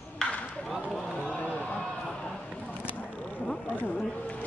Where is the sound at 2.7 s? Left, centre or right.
Left.